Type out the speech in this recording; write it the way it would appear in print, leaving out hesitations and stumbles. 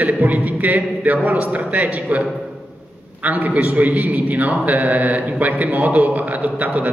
Delle politiche, del ruolo strategico, anche coi suoi limiti, no? In qualche modo adottato da